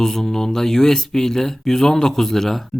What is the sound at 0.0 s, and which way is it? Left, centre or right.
Speech, centre.